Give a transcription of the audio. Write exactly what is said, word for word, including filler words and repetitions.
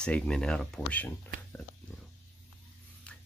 Segment out a portion. Uh, you know.